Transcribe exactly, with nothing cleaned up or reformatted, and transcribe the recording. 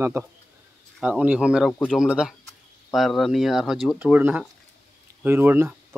ᱛᱚ ᱟᱨ ᱩᱱᱤ ᱦᱚᱸ ᱢᱮᱨᱚᱢ ᱠᱚ ᱡᱚᱢ ᱞᱮᱫᱟ ᱟᱨ ᱱᱤᱭᱟᱹ ᱟᱨᱦᱚᱸ ᱡᱤᱣᱮᱫ ᱨᱩᱣᱟᱹᱲ ᱱᱟ ᱦᱟᱸᱜ, ᱦᱩᱭ ᱨᱩᱣᱟᱹᱲ ᱮᱱᱟ᱾